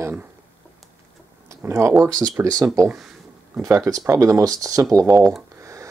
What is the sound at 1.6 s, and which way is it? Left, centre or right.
Speech, right.